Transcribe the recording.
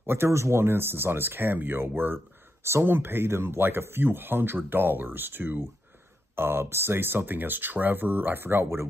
Like, there was one instance on his Cameo where someone paid him like a few hundred dollars to say something as Trevor. I forgot what it